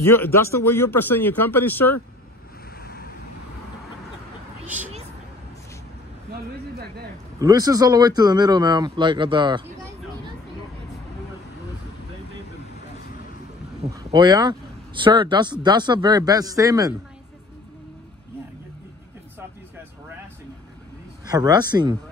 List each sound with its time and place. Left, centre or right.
0.0 s speech: centre
2.8 s vehicle: left
4.6 s speech: centre
7.3 s speech: centre
13.9 s speech: centre
21.3 s speech: centre